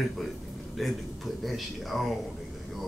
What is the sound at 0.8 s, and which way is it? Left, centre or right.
Speech, centre.